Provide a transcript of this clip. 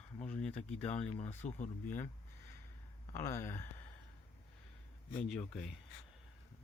Może nie tak idealnie, bo na sucho robiłem, ale będzie ok.